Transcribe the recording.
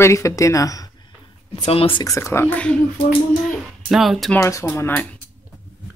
Ready for dinner. It's almost 6 o'clock. You have to do formal night? No, tomorrow's formal night.